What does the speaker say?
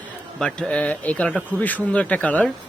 But এই কালারটা খুবই সুন্দর একটা কালার।